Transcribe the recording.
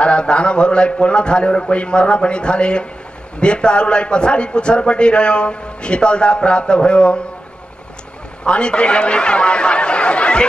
दानवहरूलाई पोल्न थाल्यो र कोही मर्न पनि थाले। देवताहरूलाई पछाडि पुच्छरपट्टि रह्यो, शीतलता प्राप्त भयो। अनि। परमात्मा।